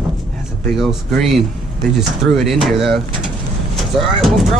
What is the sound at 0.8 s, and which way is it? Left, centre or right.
Speech, centre.